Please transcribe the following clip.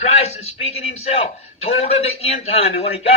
Christ and speaking himself, told of the end time, and when he got